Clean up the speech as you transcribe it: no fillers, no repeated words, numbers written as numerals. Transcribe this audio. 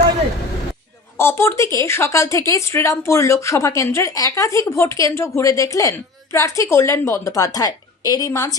অপরদিকে সকাল থেকেই শ্রীরামপুর লোকসভা কেন্দ্রের একাধিক ভোট কেন্দ্র ঘুরে দেখলেন প্রার্থী কল্যাণ বন্দ্যোপাধ্যায়। এরই মাঝে।